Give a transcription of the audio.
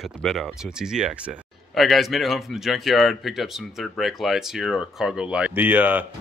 Cut the bed out so it's easy access. All right, guys, made it home from the junkyard. Picked up some third brake lights here, or cargo light. The